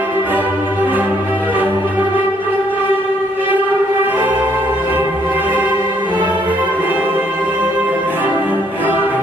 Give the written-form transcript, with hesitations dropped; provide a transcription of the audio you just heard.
(no speech)